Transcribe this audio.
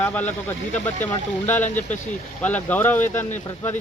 వాళ్ళకు ఒక జీతభత్యం అంటూ ఉండాలని చెప్పేసి వాళ్ళ గౌరవ వేతనాన్ని.